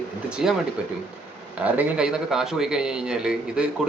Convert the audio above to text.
എന്ത് ചെയ്യാൻ വേണ്ടി പറ്റും? ആരുടെയെങ്കിലും കയ്യിൽ നിന്നൊക്കെ കാശ് പോയി കഴിഞ്ഞ് കഴിഞ്ഞാൽ ഇത്.